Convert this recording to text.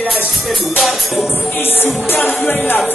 A este lugar. Hice un cambio en la